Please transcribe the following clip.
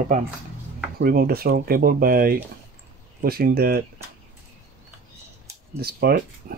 Pump. Remove the throttle cable by pushing this part.